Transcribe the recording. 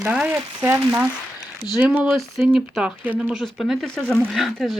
Це в нас жимолость синій птах. Я не можу спинитися, замовляти.